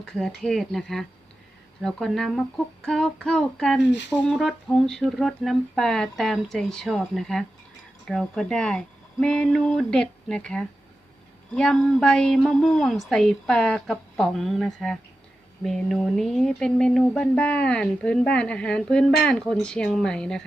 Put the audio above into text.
เขือเทศนะคะ เราก็นำมาคลุกเคล้าเข้ากันปรุงรสผงชูรสน้ำปลาตามใจชอบนะคะ เราก็ได้เมนูเด็ดนะคะ ยำใบมะม่วงใส่ปลากระป๋องนะคะ เมนูนี้เป็นเมนูบ้านๆพื้นบ้านอาหารพื้นบ้านคนเชียงใหม่นะคะ